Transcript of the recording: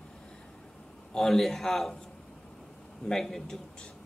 Only have magnitude.